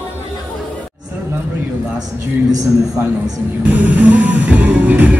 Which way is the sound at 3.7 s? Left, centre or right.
Right.